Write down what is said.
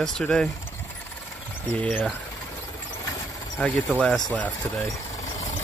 Yesterday? Yeah. I get the last laugh today.